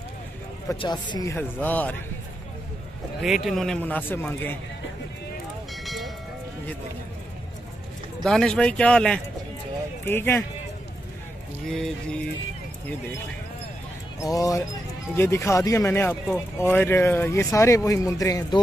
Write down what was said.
85,000 rate इन्होंने मुनासिब मांगे हैं। ये देखिए दानिश भाई क्या हाल है? ठीक है। ये जी ये देख लें, और ये दिखा दिया मैंने आपको। और ये सारे वही मुंदरे हैं, दो।